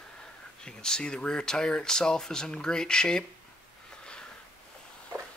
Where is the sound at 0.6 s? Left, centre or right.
Centre.